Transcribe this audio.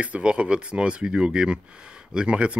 Nächste Woche wird es ein neues Video geben. Also ich mache jetzt